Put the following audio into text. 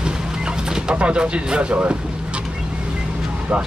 啊，爆浆起司遐俗的，来。